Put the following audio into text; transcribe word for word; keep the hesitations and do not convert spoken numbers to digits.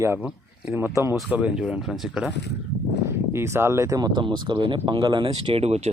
Gap ఇది మొత్తం మూసుకుపోయింది చూడండి ఫ్రెండ్స్. ఇక్కడ ఈ సార్లు అయితే మొత్తం మూసుకుపోయినాయి. పంగల్ అనేది స్ట్రేట్గా వచ్చేస్తుంది.